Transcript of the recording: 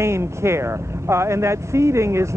Care, and that feeding is